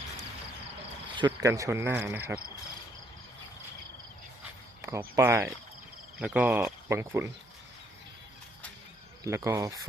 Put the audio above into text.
ชุดกันชนหน้านะครับ กรอบป้าย แล้วก็บังฝุ่น แล้วก็